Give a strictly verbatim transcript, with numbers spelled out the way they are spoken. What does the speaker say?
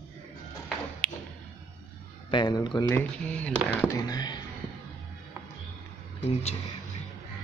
Panel को लेके लगा देना है जगह पे।